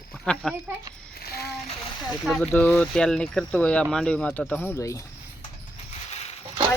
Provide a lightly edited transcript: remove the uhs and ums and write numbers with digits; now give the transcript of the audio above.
નહીં થાય? એટલું બધું તેલ નીકળતું હોય આ માંડવીમાં તો શું જોઈએ.